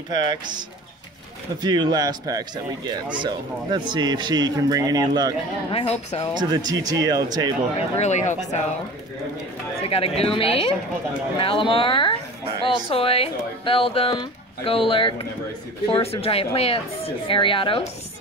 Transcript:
Packs, a few last packs that we get. So let's see if she can bring any luck. I hope so. To the TTL table. I really hope so. So we got a Goomy, Malamar, Baltoy, Beldum, Golurk, Forest of Giant Plants, Ariados,